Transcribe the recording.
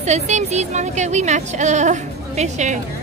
So same Z's, Monica, we match, for sure.